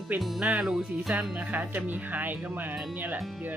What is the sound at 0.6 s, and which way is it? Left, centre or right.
Speech, centre.